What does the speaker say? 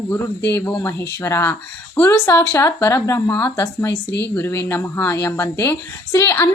ಗುರುರ್ದೇವೋ ಮಹೇಶ್ವರ, ಗುರು ಸಾಕ್ಷಾತ್ ಪರಬ್ರಹ್ಮ ತಸ್ಮೈ ಶ್ರೀ ಗುರುವೇ ನಮಃ ಎಂಬಂತೆ ಶ್ರೀ.